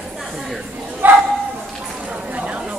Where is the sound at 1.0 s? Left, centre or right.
Right.